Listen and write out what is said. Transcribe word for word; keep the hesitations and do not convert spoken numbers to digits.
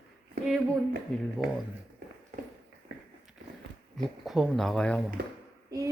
일본. 일본. 유코 나가야마.